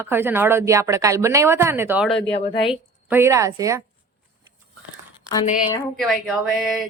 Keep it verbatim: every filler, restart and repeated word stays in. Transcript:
આખા છે ને અડદિયા આપણે કાલ બનાવ્યા હતા ને, તો અડદિયા બધાય ભર્યા છે. અને શું કહેવાય કે હવે.